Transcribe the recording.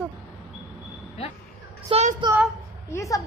सो दोस्तों ये सब।